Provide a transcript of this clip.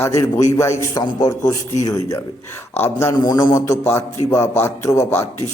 তাদের বৈবাহিক সম্পর্ক স্থির হয়ে যাবে। আপনার মনোমতো পাত্রী বা পাত্র বা পাত্রীর।